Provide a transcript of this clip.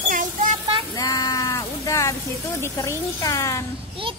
Nah, itu apa? Nah, udah habis itu dikeringkan.